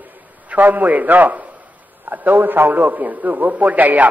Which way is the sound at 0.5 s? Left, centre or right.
Right.